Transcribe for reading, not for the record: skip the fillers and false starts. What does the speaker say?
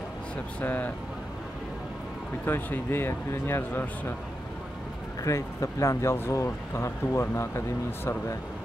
Sepse kujtoj që ideja e këtyre njerëzve është që krejt këtë plan djallëzor të hartuar në Akademinë Sërbe.